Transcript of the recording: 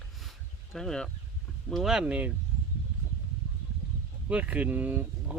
จังแล้ว มื้อวานนี่ เมื่อคืน